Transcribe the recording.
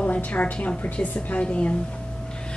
Entire town participate in.